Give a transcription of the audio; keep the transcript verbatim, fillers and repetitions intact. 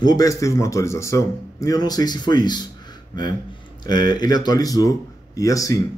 O O B S teve uma atualização e eu não sei se foi isso, né? É, ele atualizou e assim,